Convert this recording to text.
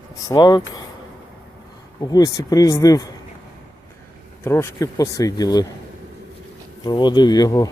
Славик у гості приїздив. Трошки посиділи. Проводив його.